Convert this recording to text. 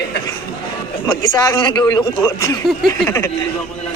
Mag-isa ang naglulungkot.